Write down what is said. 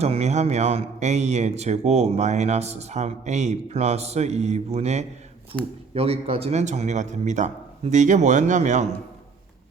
정리하면 a의 제곱 마이너스 3a 플러스 2분의 9 여기까지는 정리가 됩니다. 근데 이게 뭐였냐면